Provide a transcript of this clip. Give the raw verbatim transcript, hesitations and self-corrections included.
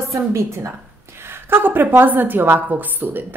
Sam bitna. Kako prepoznati ovakvog studenta?